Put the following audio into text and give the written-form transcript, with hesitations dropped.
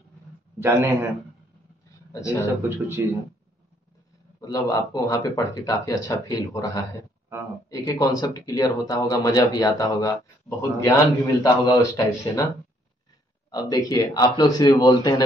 जाने हैं। अच्छा, ये सब कुछ कुछ चीज़ है। मतलब आपको वहाँ पे पढ़ के काफ़ी अच्छा फील हो रहा है। हाँ। एक एक कॉन्सेप्ट क्लियर होता होगा, मज़ा भी आता होगा, बहुत ज्ञान भी मिलता होगा उस टाइप से ना। अब देखिए आप लोग से भी बोलते हैं ना।